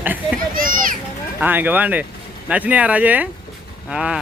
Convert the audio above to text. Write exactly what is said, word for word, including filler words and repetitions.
ఇంకా బాండి. నచ్చినాయా రాజే? ఆ.